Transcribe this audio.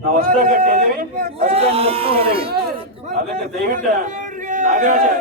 ನಾವು ಅಷ್ಟ ಗಟ್ಟಿ ಇದೀವಿ, ಅಷ್ಟೇ ನಿಲ್ಲಿಸ್ತು ಇದೀವಿ. ಅದಕ್ಕೆ ದಯವಿಟ್ಟು ನಾಗರಾಜ.